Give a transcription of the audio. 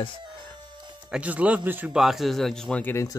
I just love mystery boxes and I just want to get into